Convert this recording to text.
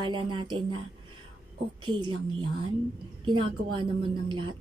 Natin na okay lang yan. Ginagawa naman ng lahat.